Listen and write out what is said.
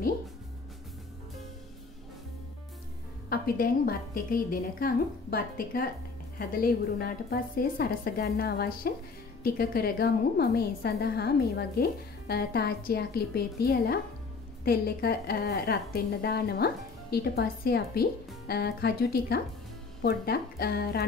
අපි දැන් බත් එක ඉදෙනකන් බත් එක හැදලා ඉවර වුණාට පස්සේ සරස ගන්න අවශ්‍ය ටික කරගමු. මම ඒ සඳහා මේ වගේ තාච්චියක් ලිපේ තියලා තෙල් එක රත් වෙන්න දානවා. ඊට පස්සේ අපි කජු ටිකක් පොඩ්ඩක්.